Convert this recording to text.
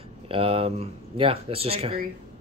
Yeah, that's just I agree.